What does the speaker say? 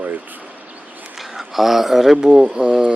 А рыбу.